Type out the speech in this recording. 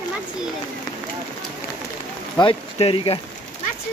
है तेरिका।